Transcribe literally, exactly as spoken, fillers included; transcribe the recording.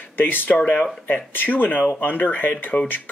They start out at two and oh under head coach